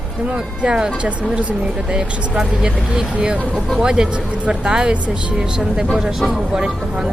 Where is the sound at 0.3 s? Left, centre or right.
Centre.